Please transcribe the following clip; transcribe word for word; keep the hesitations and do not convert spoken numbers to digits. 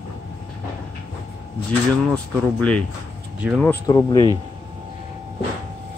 девяносто рублей. девяносто рублей.